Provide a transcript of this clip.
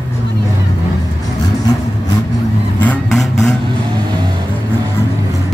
(no speech)